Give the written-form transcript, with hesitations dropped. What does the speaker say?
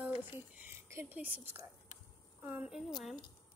If you could please subscribe. Anyway.